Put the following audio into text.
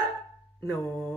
No.